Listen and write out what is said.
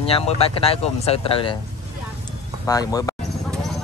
ញ៉ាំមួយបែបក្តៅក៏មិនសូវត្រូវដែរបាទជាមួយ។